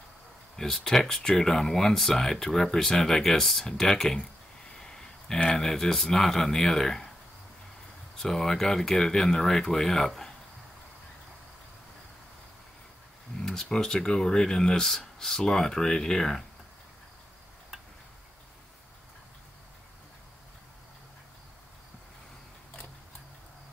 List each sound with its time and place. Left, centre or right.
0.6 s speech: centre
4.7 s a sound: centre
5.6 s speech: centre
8.2 s speech: centre
13.4 s speech: centre